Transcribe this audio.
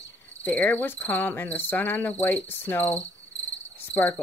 The air was calm and the sun on the white snow sparkled.